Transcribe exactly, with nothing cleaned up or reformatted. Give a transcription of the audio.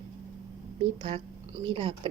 มีผัก มีลาบปลา